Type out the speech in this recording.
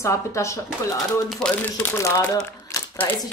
Zartbitterschokolade und Vollmilchschokolade. 30